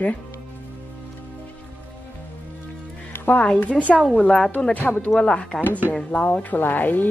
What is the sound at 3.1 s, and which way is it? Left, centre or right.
Music, left.